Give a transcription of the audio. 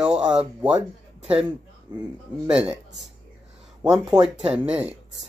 Of 110 minutes. 1.10 minutes.